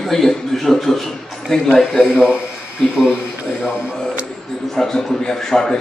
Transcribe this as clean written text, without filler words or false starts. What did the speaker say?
Yeah, so things like, people, for example, we have shortage.